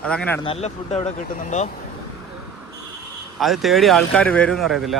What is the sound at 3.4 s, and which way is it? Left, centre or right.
Speech, centre.